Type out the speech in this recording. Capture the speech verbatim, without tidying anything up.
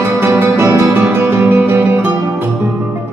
(no speech)